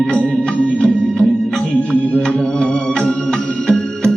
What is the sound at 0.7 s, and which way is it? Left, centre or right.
Music, centre.